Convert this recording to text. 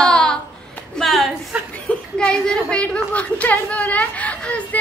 बस। गाइस मेरे पेट में बहुत दर्द हो रहा है हंसते।